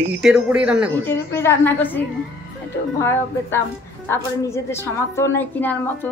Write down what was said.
ইটের উপরেই রান্না করছি। ইটের উপরেই রান্না করছি, একটু ভয় পেতাম। তারপরে নিজেদের সামর্থ্য নেই কেনার মতো।